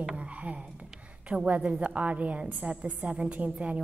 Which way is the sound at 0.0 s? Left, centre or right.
Centre.